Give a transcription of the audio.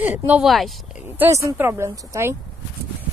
No właśnie, to jest ten problem tutaj.